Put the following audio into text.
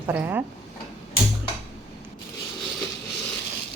போகிறேன்.